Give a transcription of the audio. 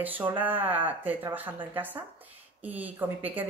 Sola, teletrabajando en casa y con mi peque.